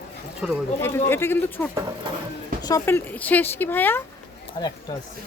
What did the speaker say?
ছোট। এটা কিন্তু ছোট। শপের শেষ কি ভাইয়া? আর একটা আছে।